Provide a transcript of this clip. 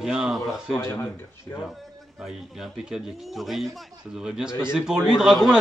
Bien, parfait, Jamming, c'est bien. Ah, il est impeccable, Yakitori. Ça devrait bien se passer pour lui. Dragon.